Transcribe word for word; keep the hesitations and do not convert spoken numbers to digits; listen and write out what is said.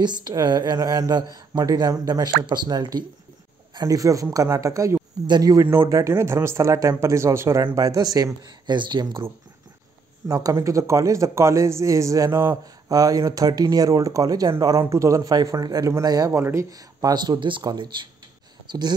Uh, and, and the multi-dimensional personality. And if you are from Karnataka, you then you will note that you know Dharmasthala temple is also run by the same S D M group. Now coming to the college, the college is you know uh, you know thirteen year old college, and around two thousand five hundred alumni have already passed through this college. So this is